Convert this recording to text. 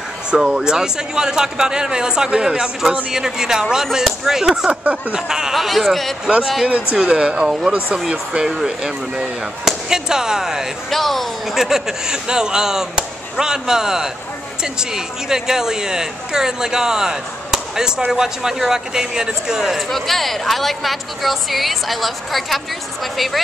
So, yeah. So you said you want to talk about anime. Let's talk about anime. I'm controlling the interview now. Ranma is great. Ranma is good. Let's get into that. What are some of your favorite anime out there? Hentai! No. No, Ranma, Tenchi, Evangelion, Gurren Lagann. I just started watching My Hero Academia and it's good. It's real good. I like Magical Girl series. I love Cardcaptors. It's my favorite.